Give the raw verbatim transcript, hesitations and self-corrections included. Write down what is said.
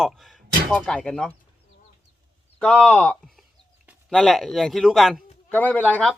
ข้อไก่กันเนาะ ก็ นั่นแหละ อย่างที่รู้กัน ก็ไม่เป็นไรครับ